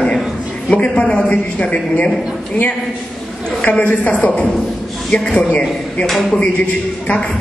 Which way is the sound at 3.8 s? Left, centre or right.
Left.